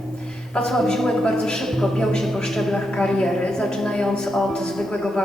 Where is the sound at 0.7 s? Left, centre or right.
Centre.